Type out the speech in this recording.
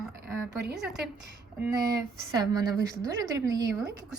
Порізати. Не все в мене вийшло дуже дрібно, є і великі.